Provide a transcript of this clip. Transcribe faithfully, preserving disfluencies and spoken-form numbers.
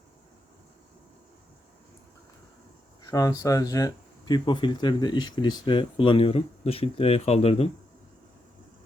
Şu an sadece pipo filtre bir de iç filtre kullanıyorum. Dış filtreyi kaldırdım.